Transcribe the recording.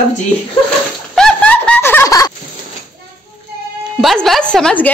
सब्जी। बस बस समझ गए।